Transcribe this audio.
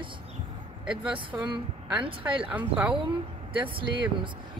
Etwas vom Anteil am Baum des Lebens.